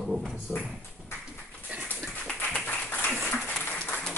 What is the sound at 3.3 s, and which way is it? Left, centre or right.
Applause, centre.